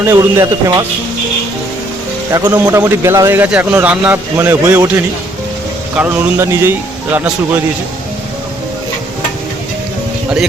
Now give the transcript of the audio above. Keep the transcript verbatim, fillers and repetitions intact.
অরুণদা এত ফেমাস। এখনও মোটামুটি বেলা হয়ে গেছে, এখনও রান্না মানে হয়ে ওঠেনি, কারণ অরুণদা নিজেই রান্না শুরু করে দিয়েছে। আর।